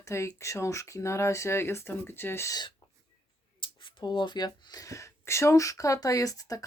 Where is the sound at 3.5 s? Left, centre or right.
Left.